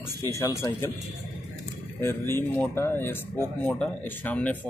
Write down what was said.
Special cycle, এর রিম মোটা, এর স্পোক মোটা, এর সামনে।